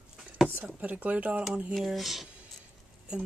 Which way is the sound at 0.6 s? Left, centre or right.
Right.